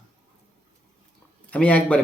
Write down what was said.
আমি একবারে।